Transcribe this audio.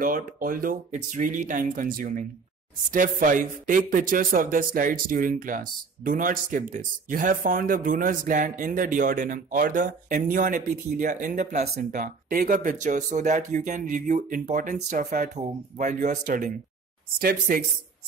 Lot, although it's really time consuming. Step 5. Take pictures of the slides during class. Do not skip this. You have found the Brunner's gland in the duodenum or the amnion epithelia in the placenta. Take a picture so that you can review important stuff at home while you are studying. Step 6.